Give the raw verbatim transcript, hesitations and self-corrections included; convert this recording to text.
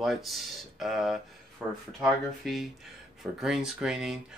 Lights uh, for photography, for green screening.